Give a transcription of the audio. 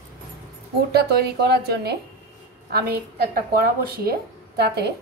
পুরটা তৈরি করার জন্যে আমি একটা কড়া বসিয়ে তাতে